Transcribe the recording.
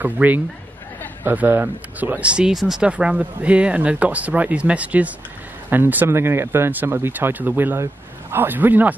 A ring of sort of like seeds and stuff around here, and they've got us to write these messages, and some of them are going to get burned, some will be tied to the willow. Oh, it's really nice.